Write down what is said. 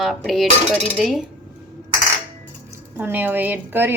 આપણે એડ કરી દઈએ અને હવે એડ કરી.